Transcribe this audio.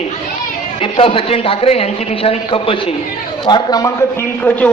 दीप्ता सचिन ठाकरे यांची निशाणी कप बशी. वार्ड क्रमांक 3 क चे.